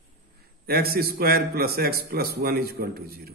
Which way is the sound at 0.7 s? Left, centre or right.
Right.